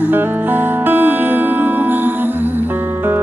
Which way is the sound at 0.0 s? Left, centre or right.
Right.